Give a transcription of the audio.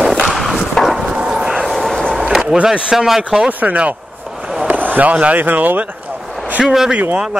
Was I semi-close or no? No, not even a little bit? Shoot wherever you want.